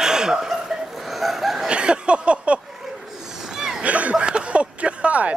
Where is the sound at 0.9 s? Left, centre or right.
Centre.